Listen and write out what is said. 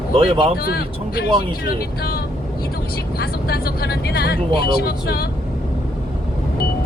너의 마음속이 청주공항이지. 80km 이동식 과속 단속하는 데는 청주공항 가고 있지. 없어.